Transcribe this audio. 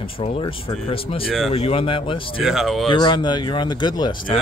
Controllers for Christmas. Yeah. Were you on that list too? Yeah, I was. You're on the good list, huh?